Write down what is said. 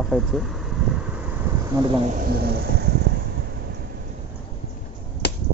Of ஆயிடுச்சு. நோண்டிக்கலாம்.